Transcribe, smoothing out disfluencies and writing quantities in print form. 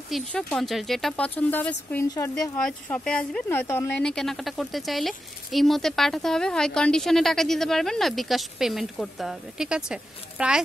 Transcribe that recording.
350। যেটা পছন্দ হবে স্ক্রিনশট দিয়ে হয় শপে আসবেন, নয়তো অনলাইনে কেনাকাটা করতে চাইলে এই মতে পাঠাতে হবে। হয় কন্ডিশনে টাকা দিতে পারবেন, না বিকাশ পেমেন্ট করতে হবে, ঠিক আছে? প্রাইস।